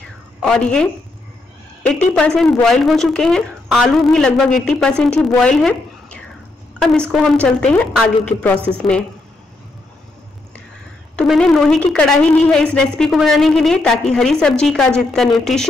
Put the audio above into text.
और ये 80% बॉयल हो चुके हैं। आलू भी लगभग 80% ही बॉयल है। अब इसको हम चलते हैं आगे के प्रोसेस में। तो मैंने लोहे की कढ़ाई ली है इस रेसिपी को बनाने के लिए, ताकि हरी सब्जी का जितना न्यूट्रिशन